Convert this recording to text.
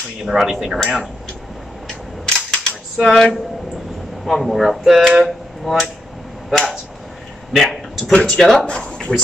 Swinging the ruddy thing around. Like so. One more up there, like that. Now, to put it together, we